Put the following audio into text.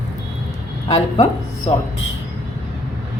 അല്പം സോൾട്ട്.